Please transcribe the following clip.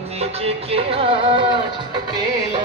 নিজেকে আজ পেলাম।